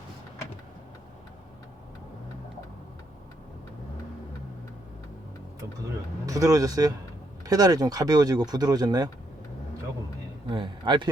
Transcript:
좀 부드러웠네. 부드러워졌어요? 네. 페달이 좀 가벼워지고 부드러워졌나요? 조금, 예. 네. RPM.